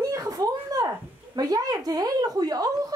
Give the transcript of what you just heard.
Niet gevonden. Maar jij hebt hele goede ogen.